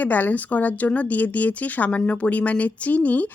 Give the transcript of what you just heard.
Balance করার জন্য দিয়ে দিয়েছি সামান্য পরিমাণে চিনি।